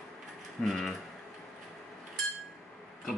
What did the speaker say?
Go